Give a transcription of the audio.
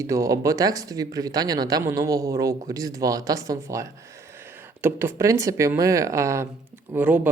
Відео або текстові привітання на тему Нового року, Різдва та Станфая. Тобто, в принципі, ми робимо.